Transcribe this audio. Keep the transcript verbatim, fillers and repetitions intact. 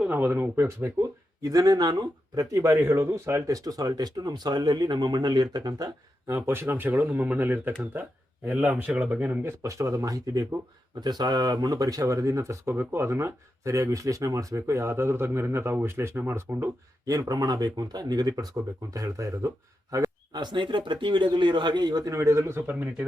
ನಾವು ಅದನ್ನು ಉಪಯೋಗಿಸಬೇಕು. ಇದನ್ನೇ ನಾನು ಪ್ರತಿ ಬಾರಿ ಹೇಳೋದು, soil test, soil test. ನಮ್ಮ ಸಾಯಿಲಲ್ಲಿ, ನಮ್ಮ ಮಣ್ಣಲ್ಲಿ ಇರ್ತಕ್ಕಂಥ ಆ, ಪೋಷಕಾಂಶಗಳು, ನಮ್ಮ ಮಣ್ಣಲ್ಲಿ ಇರ್ತಕ್ಕಂಥ ಎಲ್ಲ ಅಂಶಗಳ ಬಗ್ಗೆ ನಮಗೆ ಸ್ಪಷ್ಟವಾದ ಮಾಹಿತಿ ಬೇಕು. ಮತ್ತು ಸಾ ಮಣ್ಣು ಪರೀಕ್ಷಾ ವರದಿನ ತರಿಸ್ಕೋಬೇಕು, ಅದನ್ನು ಸರಿಯಾಗಿ ವಿಶ್ಲೇಷಣೆ ಮಾಡಿಸ್ಬೇಕು. ಯಾವುದಾದ್ರೂ ತಜ್ಞರಿಂದ ತಾವು ವಿಶ್ಲೇಷಣೆ ಮಾಡಿಸ್ಕೊಂಡು ಏನು ಪ್ರಮಾಣ ಬೇಕು ಅಂತ ನಿಗದಿಪಡಿಸ್ಕೋಬೇಕು ಅಂತ ಹೇಳ್ತಾ ಇರೋದು. ಹಾಗೆ ಆ, ಸ್ನೇಹಿತರೆ, ಪ್ರತಿ ವಿಡಿಯೋದಲ್ಲೂ ಇರೋ ಹಾಗೆ ಇವತ್ತಿನ ವಿಡಿಯೋದಲ್ಲೂ ಸೂಪರ್ ಮಿನಿಟ್ ಇದೆ.